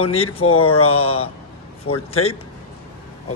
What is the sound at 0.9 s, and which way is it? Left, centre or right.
Speech, centre.